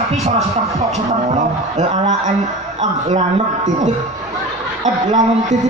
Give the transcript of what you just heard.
Tapi ora setemplok setemplok. Alaan lanek titik. Lanen titik.